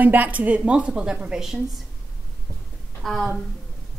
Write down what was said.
Going back to the multiple deprivations,